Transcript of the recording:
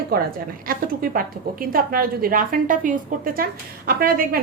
করা যায় না, এতটুকুই পার্থক্য। কিন্তু আপনারা যদি rough and tough use করতে চান, আপনারা দেখবেন।